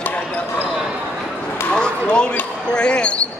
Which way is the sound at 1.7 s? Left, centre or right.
Centre.